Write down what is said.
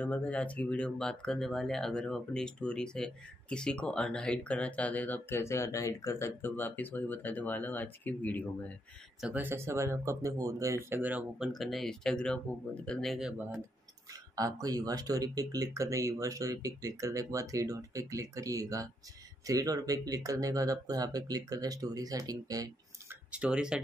मैं आज की वीडियो में बात करने वाले हैं, अगर आप अपनी स्टोरी से किसी को अनहाइड करना चाहते हैं तो आप कैसे अनहाइड कर सकते हो, वापस वही बताने वाला हूँ आज की वीडियो में। तो सबसे पहले आपको अपने फ़ोन का इंस्टाग्राम ओपन करना है। इंस्टाग्राम ओपन करने के बाद आपको युवा स्टोरी पे क्लिक करना है। युवा स्टोरी पे क्लिक करने के बाद थ्री डॉट पे क्लिक करिएगा। थ्री डॉट पे क्लिक करने के बाद आपको यहाँ पे क्लिक करना है स्टोरी सेटिंग पे। Story setting.